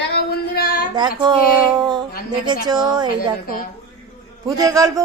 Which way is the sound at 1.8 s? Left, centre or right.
Centre.